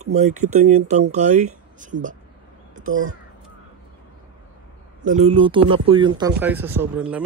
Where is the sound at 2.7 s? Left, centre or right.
Right.